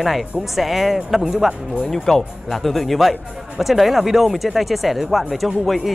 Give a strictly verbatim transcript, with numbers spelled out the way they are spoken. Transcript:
Này cũng sẽ đáp ứng cho bạn một nhu cầu là tương tự như vậy. Và trên đấy là video mình trên tay chia sẻ với các bạn về chiếc Huawei.